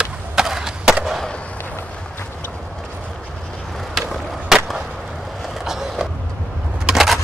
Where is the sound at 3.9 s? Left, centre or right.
Centre.